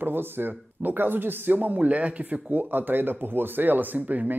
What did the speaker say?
para você. No caso de ser uma mulher que ficou atraída por você, ela simplesmente